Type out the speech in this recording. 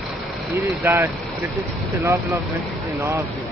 Irizar 369.999.